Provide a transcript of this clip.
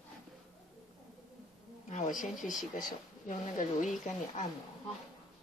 那我先去洗个手，用那个乳液跟你按摩哈。